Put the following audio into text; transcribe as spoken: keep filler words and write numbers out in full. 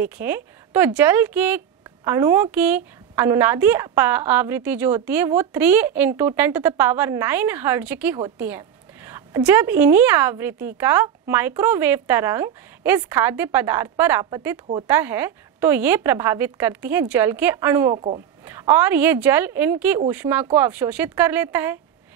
देखें तो जल के अणुओं की अनुनादी आवृत्ति जो होती है वो three into ten to the power nine hertz की होती है। जब इन्हीं आवृत्ति का माइक्रोवेव तरंग इस खाद्य पदार्थ पर आपतित होता है तो ये प्रभावित करती है जल के अणुओं को और ये जल इनकी ऊष्मा को अवशोषित कर लेता है।